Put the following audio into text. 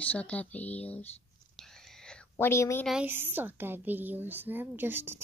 Suck at videos. What do you mean I suck at videos? I'm just a